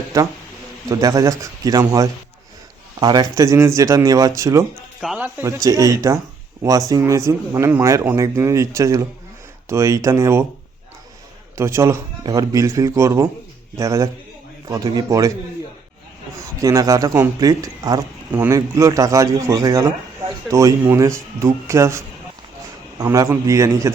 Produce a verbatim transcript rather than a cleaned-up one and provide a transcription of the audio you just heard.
একটা। তো দেখা যাক কিরম হয়। আর একটা জিনিস যেটা নেওয়ার ছিল হচ্ছে এইটা ওয়াশিং মেশিন, মানে মায়ের অনেক দিনের ইচ্ছা ছিল, তো এইটা নেব। তো চলো এবার বিল ফিল করবো, দেখা যাক কত কি পড়ে। কেনাকাটা কমপ্লিট, আর অনেকগুলো টাকা আজকে খসে গেল। তো ওই মনের দুঃখে আর আমরা এখন বিরিয়ানি খেতে।